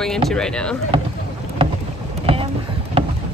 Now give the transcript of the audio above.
Going into right now.